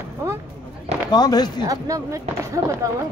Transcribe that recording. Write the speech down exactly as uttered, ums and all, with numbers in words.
हाँ? कहाँ भेजती है? अपना मैं क्या बताऊँ।